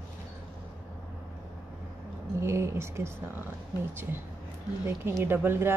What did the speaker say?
ये इसके साथ नीचे देखें, ये डबल ग्रास।